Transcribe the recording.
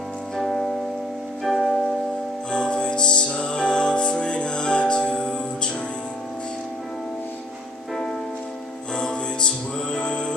Of its suffering I do drink, of its world.